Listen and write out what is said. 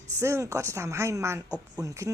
ซึ่งก็จะทำให้มันอบอุ่นขึ้น